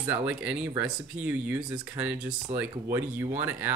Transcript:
Is that like any recipe you use is kind of just like, what do you want to